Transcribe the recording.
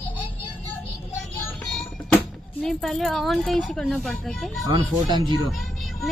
नहीं, पहले ऑन कहीं से करना पड़ता है क्या? On 4 times 0।